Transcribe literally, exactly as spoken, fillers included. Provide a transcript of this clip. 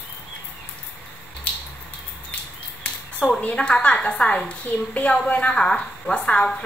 สูตรนี้นะคะต่ายจะใส่ครีมเปรี้ยวด้วยนะคะหรือว่า sour